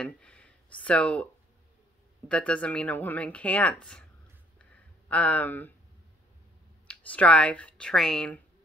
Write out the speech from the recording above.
So that doesn't mean a woman can't strive, train,